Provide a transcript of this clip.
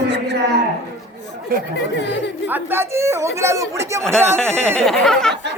அத்தாச்சி, உங்களால பிடிக்க முடியாது.